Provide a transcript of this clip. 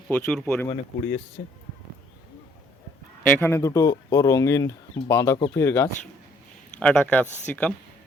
প্রচুর পরিমাণে কুড়ি এসছে। এখানে দুটো রঙিন বাঁধাকপির গাছ, একটা ক্যাপসিকাম।